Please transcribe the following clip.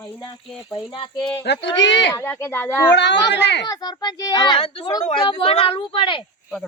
પૈના કે પૈના કે. રતુજી. દાદા કે દાદા. છોડાવો મને. સરપંચ યાર, થોડુંક તો બોન આલવું પડે.